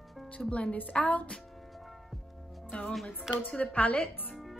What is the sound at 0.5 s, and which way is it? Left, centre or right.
Speech, left.